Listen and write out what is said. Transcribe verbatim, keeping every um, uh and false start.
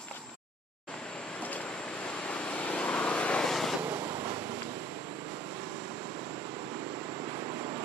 (no speech)